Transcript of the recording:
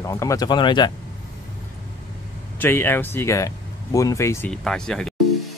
講，今日就分享呢隻 JLC 嘅 Moon Phase 大師系列。